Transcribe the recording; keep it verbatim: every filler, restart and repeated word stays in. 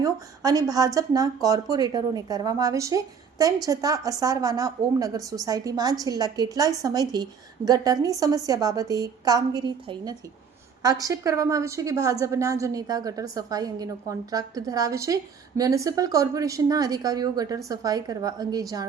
અને ભાજપના કોર્પોરેટરોને કરવામાં આવે છે. તેમ છતાં અસારવાના ઓમનગર સોસાયટીમાં છેલ્લા કેટલાય સમયથી ગટરની સમસ્યા બાબતે કામગીરી થઈ નથી. આક્ષેપ કરવામાં આવે છે કે ભાજપના જ નેતા ગટર સફાઈ અંગેનો કોન્ટ્રાક્ટ ધરાવે છે. મ્યુનિસિપલ કોર્પોરેશનના અધિકારીઓ ગટર સફાઈ કરવા અંગે જાણ.